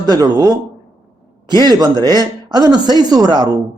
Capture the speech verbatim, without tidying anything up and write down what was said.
ಶಬ್ದಗಳು ಕೇಳಿ ಬಂದರೆ ಅದನ್ನು ಸಹಿಸುವರಾರು?